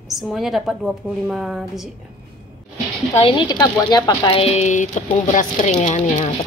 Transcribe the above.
Semuanya dapat 25 biji. Kali ini kita buatnya pakai tepung beras kering ya nih ya.